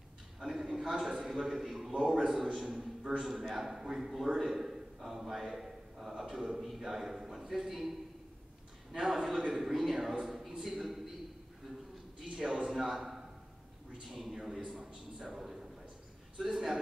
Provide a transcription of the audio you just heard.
In contrast, if you look at the low resolution version of the map, we've blurred it by up to a B value of 150. Now, if you look at the green arrows, you can see the detail is not retained nearly as much in several different places. So this map